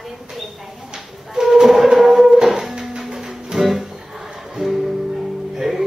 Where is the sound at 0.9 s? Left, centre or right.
Centre.